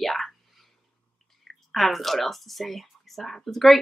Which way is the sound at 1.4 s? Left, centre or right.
Centre.